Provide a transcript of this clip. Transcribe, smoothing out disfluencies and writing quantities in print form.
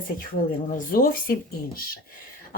Хвилин, воно зовсім інше.